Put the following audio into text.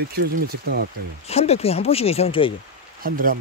몇 킬로 주면 적당할까요? 300평 한 포씩 이상 줘야지. 한 달에 한.